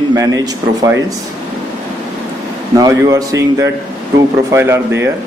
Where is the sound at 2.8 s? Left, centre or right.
Centre.